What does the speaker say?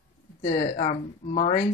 The mines.